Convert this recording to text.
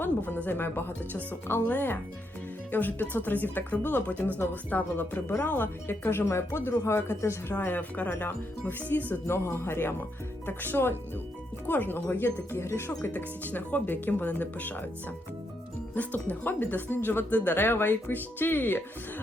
Бо воно займає багато часу. Але я вже 500 разів так робила, потім знову ставила, прибирала. Як каже моя подруга, яка теж грає в короля, ми всі з одного гарема. Так що у кожного є такий грішок і токсичне хобі, яким вони не пишаються. Наступне хобі — досліджувати дерева і кущі.